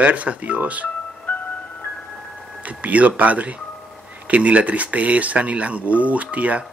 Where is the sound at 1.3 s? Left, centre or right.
Left.